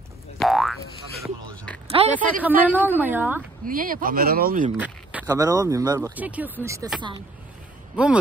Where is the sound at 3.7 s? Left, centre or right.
Right.